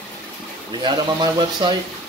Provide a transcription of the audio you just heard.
We had them on my website.